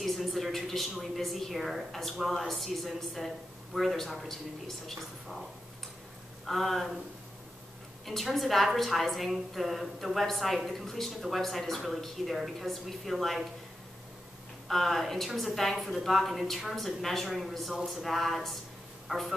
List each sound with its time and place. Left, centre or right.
0.0 s a woman's voice: centre
6.4 s a woman's voice: centre
8.1 s a woman's voice: centre
14.7 s a woman's voice: centre